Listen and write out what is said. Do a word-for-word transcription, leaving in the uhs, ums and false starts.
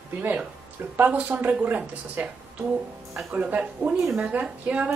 Primero, los pagos son recurrentes, o sea, tú al colocar unirme acá, ¿qué va a